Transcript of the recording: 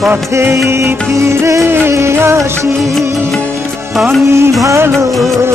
পথেই ফিরে আসি আমি ভালো।